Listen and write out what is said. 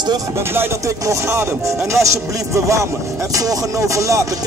Ben blij dat ik nog adem en alsjeblieft bewaar me. Heb zorgen over later.